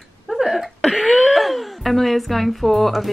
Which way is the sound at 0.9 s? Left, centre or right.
Centre.